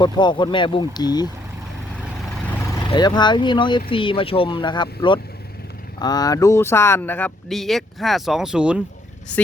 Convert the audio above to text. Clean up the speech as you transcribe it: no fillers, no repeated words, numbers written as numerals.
ตรพ่อโคตรแม่บุ้งกี เดี๋ยวจะพาพี่น้อง FC มาชมนะครับ รถ ดูซานนะครับ DX 520